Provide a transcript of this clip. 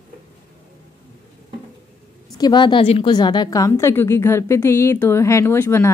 उसके बाद आज इनको ज़्यादा काम था क्योंकि घर पे थे ये, तो हैंड वॉश बना।